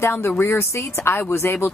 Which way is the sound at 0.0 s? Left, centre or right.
Left.